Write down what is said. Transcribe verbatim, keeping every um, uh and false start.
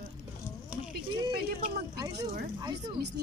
Mag-picture, pwede ba mag-picture? Miss.